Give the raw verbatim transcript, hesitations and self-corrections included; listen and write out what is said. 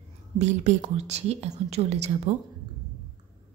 Bill pay করছি, এখন চলে যাব।